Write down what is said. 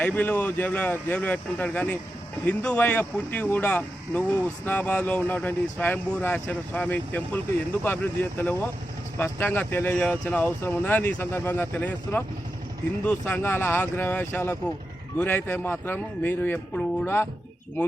Bible జేబులో పెట్టుకుంటాడు. కానీ హిందువైగా పుట్టి కూడా నువ్వు హుస్నాబాద్లో ఉన్నటువంటి స్వయంభూ రాజేశ్వర స్వామి టెంపుల్కి ఎందుకు అభివృద్ధి చేస్తలేవో స్పష్టంగా తెలియజేయాల్సిన అవసరం ఉందని ఈ సందర్భంగా తెలియజేస్తున్నాం. హిందూ సంఘాల ఆగ్రహవేశాలకు గురైతే మాత్రం మీరు ఎప్పుడు కూడా.